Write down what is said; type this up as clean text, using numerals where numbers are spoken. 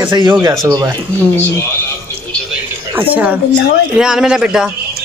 सही हो गया सुबह। अच्छा रियान मेरा बेटा।